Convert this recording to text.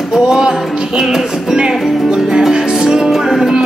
Four king's men will not soon one of them.